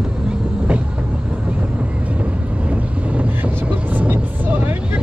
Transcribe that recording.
Josie is so angry.